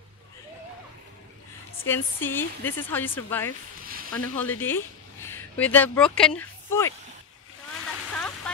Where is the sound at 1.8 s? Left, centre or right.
Centre.